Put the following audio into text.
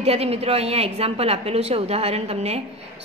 વિદ્યાર્થી મિત્રો, અહીંયા એક્ઝામ્પલ આપેલું છે, ઉદાહરણ તમને.